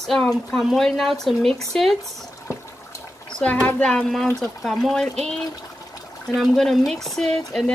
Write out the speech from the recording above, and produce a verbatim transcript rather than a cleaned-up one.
Um, palm oil now to mix it. So I have that amount of palm oil in, and I'm gonna mix it, and then.